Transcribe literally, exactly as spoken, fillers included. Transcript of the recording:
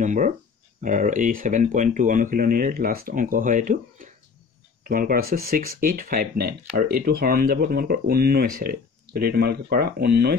Number. আৰু এই seven point two অনুশীলনীৰ last অংক হয় এইটো। তোমালোকৰ আছে six eight five nine আৰু এইটো হৰণ যাব তোমালোকৰ ঊনৈছেৰে। যদি তোমালোকে কৰা ঊনৈছ।